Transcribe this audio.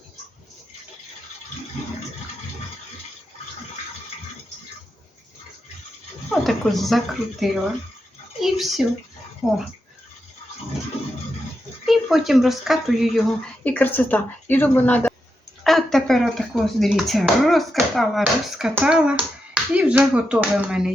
Отаку закрутила. І все. О. І потім розкатую його, і красота. І думаю, надо. А тепер отаку, ось, дивіться, розкатала, розкатала, і вже готове в мене.